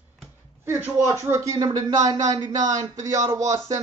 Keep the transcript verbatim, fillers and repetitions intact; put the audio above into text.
Future Watch rookie number to nine ninety-nine for the Ottawa Senators.